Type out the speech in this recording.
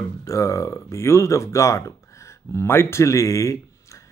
Be used of God mightily.